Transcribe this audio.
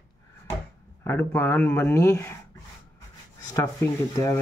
அடுப்பை ஆன் பண்ணி ஸ்டஃபிங்க்கு தேவை.